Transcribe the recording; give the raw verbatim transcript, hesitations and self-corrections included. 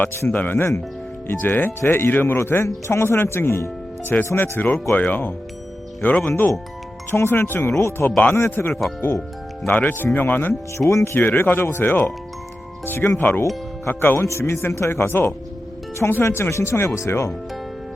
마친다면은 이제 제 이름으로 된 청소년증이 제 손에 들어올 거예요. 여러분도 청소년증으로 더 많은 혜택을 받고 나를 증명하는 좋은 기회를 가져보세요. 지금 바로 가까운 주민센터에 가서 청소년증을 신청해보세요.